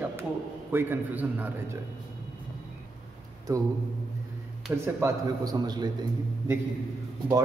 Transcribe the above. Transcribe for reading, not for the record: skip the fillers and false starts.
आपको कोई कंफ्यूजन ना रह जाए। तो फिर से पाथवे को समझ लेते हैं। देखिए, बॉडी।